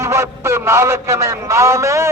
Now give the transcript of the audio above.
44ನೇ ನಾಲೆ.